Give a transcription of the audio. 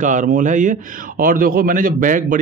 का आर्मोल है ये। और देखो मैंने जो बैग बड़ी